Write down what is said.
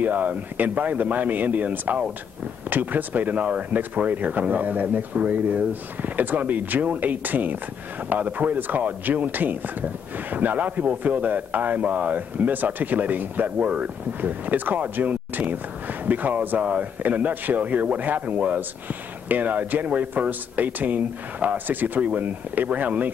Inviting the Miami Indians out to participate in our next parade here coming up. And that next parade is? It's going to be June 18th. The parade is called Juneteenth. Okay. Now, a lot of people feel that I'm misarticulating that word. Okay. It's called Juneteenth because, in a nutshell here, what happened was in January 1st, 1863, when Abraham Lincoln